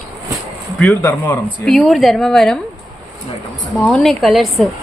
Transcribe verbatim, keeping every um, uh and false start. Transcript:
Pure Dharmavaram. Pure Dharmavaram, బాగున్నాయి colours.